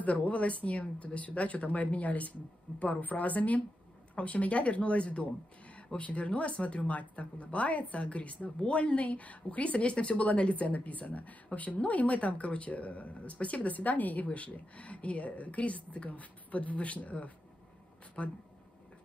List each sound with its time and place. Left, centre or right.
0.0 s speech: left